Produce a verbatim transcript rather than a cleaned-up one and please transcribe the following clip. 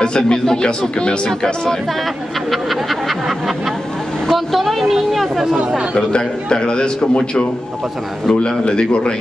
Es el mismo caso que me hacen casa, ¿eh? Con todo y niños, hermosa. Pero te, te agradezco mucho, No pasa nada. Lula, le digo reina.